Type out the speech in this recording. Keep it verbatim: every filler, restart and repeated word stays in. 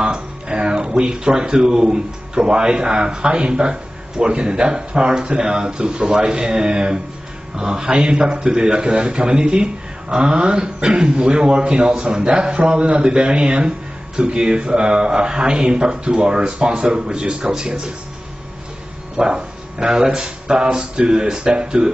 Uh, we try to provide a high impact, working in that part uh, to provide um, uh, high impact to the academic community, and we're working also on that problem at the very end to give uh, a high impact to our sponsor, which is Colciencias. Well, uh, let's pass to step to.